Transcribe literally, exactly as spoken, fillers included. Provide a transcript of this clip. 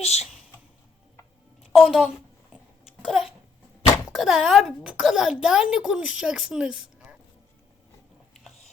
Ondan. Bu kadar. Bu kadar abi, bu kadar. Daha ne konuşacaksınız?